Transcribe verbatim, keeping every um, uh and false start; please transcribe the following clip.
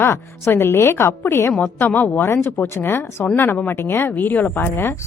So இந்த லேக் அப்படியே மொத்தமாக உறைஞ்சு போச்சுங்க. சொன்னால் நம்ப மாட்டீங்க, வீடியோவில் பாருங்க.